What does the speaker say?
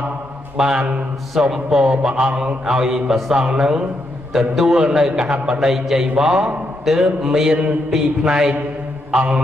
បានសូមពរព្រះអង្គឲ្យព្រះសង្ឃនឹងទទួលនៅកហបតីចីវរ ទើបមានពីរផ្នែកអង្គ។